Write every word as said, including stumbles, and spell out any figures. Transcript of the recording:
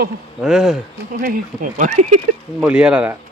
เออ มันบ่เหลือแล้วล่ะ